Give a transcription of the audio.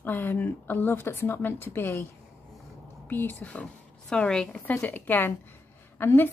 A love that's not meant to be. Beautiful. Sorry, I said it again. And this